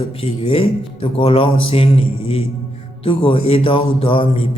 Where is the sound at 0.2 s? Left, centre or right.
Left.